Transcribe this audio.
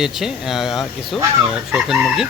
দিয়েছি কিছু শৌখিন মুরগি।